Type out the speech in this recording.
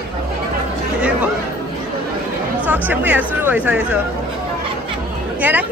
सक्षमको यहाँ सुरु भइसकेछ। यहाँ।